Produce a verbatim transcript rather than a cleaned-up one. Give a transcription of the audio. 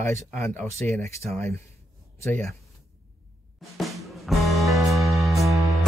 Guys, and I'll see you next time. See ya.